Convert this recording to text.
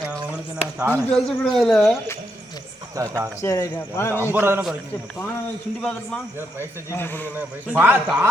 உங்களுக்கு நான் தாரேன். பேசக்கூடாதுல. தாரேன். சரி, ரைட்டு. 50 ரூபா தானே குறைக்கணும். பானை சுண்டி பார்க்கட்டுமா? பா.